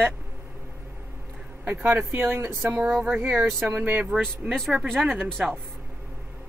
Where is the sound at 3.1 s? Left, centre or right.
Right.